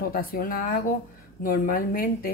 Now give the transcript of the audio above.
Rotación la hago normalmente.